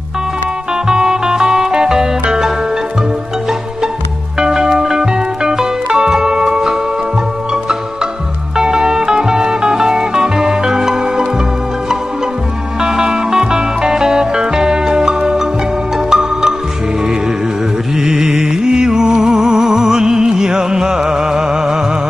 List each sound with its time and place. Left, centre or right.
0.8 s music: centre
4.4 s music: centre
8.5 s music: centre
12.8 s music: centre
17.9 s music: centre